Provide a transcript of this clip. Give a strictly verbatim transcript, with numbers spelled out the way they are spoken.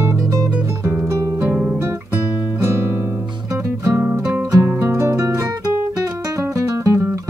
(no speech)